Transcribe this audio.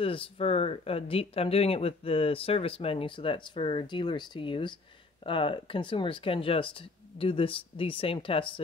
Is for I'm doing it with the service menu, so that's for dealers to use. Consumers can just do these same tests.